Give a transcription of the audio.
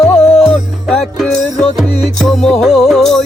এক রতি কম।